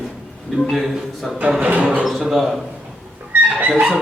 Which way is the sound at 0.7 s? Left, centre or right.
Centre.